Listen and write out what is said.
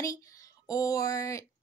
Or